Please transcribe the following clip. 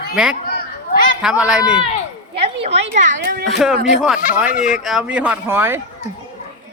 แม็ก ทำอะไรนี่ แถมมีหอยด่างด้วย เออมีหอดหอยอีกเอามีหอดหอย